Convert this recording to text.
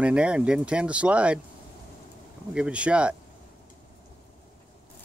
In there and didn't tend to slide. I'm gonna give it a shot.